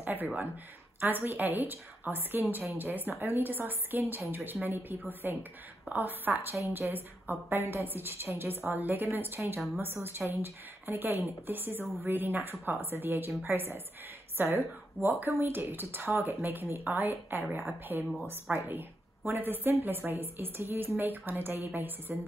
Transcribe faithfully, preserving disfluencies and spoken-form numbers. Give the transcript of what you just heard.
Everyone. As we age, our skin changes. Not only does our skin change, which many people think, but our fat changes, our bone density changes, our ligaments change, our muscles change. And again, this is all really natural parts of the aging process. So what can we do to target making the eye area appear more sprightly? One of the simplest ways is to use makeup on a daily basis, and